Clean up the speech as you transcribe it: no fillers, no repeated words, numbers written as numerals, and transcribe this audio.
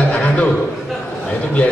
Tangan tuh. Nah, itu biasa.